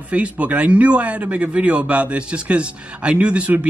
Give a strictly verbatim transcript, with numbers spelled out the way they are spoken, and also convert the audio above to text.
Facebook, and I knew I had to make a video about this just because I knew this would be